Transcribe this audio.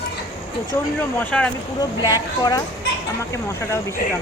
প্রচণ্ড মশার, আমি পুরো ব্ল্যাক করা, আমাকে মশাটাও বেশি।